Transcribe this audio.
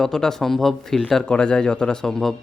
যতটা সম্ভব ফিল্টার করা যায়, যতটা সম্ভব।